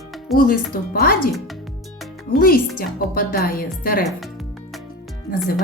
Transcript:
У листопаді листя опадає з дерев.